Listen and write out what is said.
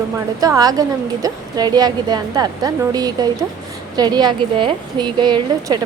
ಮಾಡುತ್ತೋ ಆಗ ನಮಗಿದು ರೆಡಿಯಾಗಿದೆ ಅಂತ ಅರ್ಥ. ನೋಡಿ, ಈಗ ಇದು ರೆಡಿಯಾಗಿದೆ. ಈಗ ಎಳ್ಳು ಚಟ.